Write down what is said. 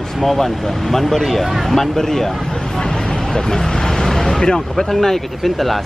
Small one Mulberry Mulberry จากไหม พี่น้องเข้าไปทางในก็จะเป็นตลาด